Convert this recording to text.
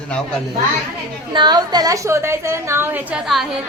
नाव काढलेलं. नाव त्याला शोधायचं, नाव ह्याच्यात आहे.